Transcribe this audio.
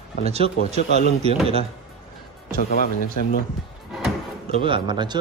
Mặt đằng trước của chiếc lưng tiếng thì đây, cho các bạn và em xem luôn. Đối với cả mặt đằng trước.